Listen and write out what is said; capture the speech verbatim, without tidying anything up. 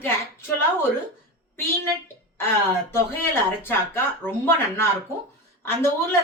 ஆக்சுவலாக ஒரு பீனட் தொகையல் அரைச்சாக்கா ரொம்ப நல்லா இருக்கும். அந்த ஊர்ல.